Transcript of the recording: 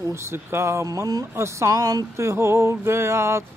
उसका मन अशांत हो गया।